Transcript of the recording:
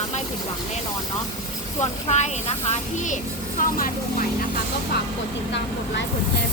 ไม่ผิดหวังแน่นอนเนาะส่วนใครนะคะที่เข้ามาดูใหม่นะคะ ก็ฝากกดติดตามกดไลค์กดแชร์